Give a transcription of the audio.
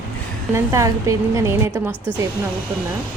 అనంతా ఆగిపోయింది. ఇంకా నేనైతే మస్తు సేపు నవ్వుకున్నా.